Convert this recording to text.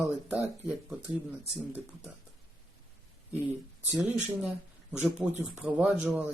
Так, як потрібно цим депутатам. І ці рішення вже потім впроваджували.